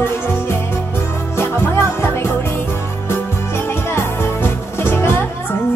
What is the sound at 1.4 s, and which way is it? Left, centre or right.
Music, left.